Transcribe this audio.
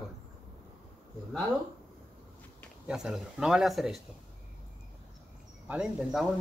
De un lado y hacia el otro. No vale hacer esto, ¿vale? Intentamos